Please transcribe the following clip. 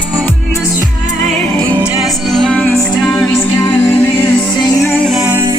When the strike, dazzle on the starry sky, we be the signal.